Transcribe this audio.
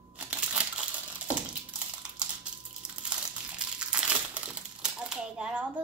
Okay, got all the